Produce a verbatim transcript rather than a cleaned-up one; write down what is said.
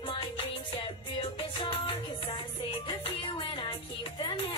My dreams get real bizarre, 'cause I save a few and I keep them in.